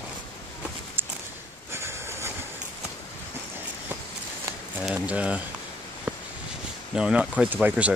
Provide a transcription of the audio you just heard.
And no, not quite the bikers I